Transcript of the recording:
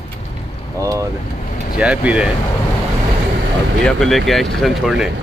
और चाय पी रहे हैं और भैया को लेके आए स्टेशन छोड़ने।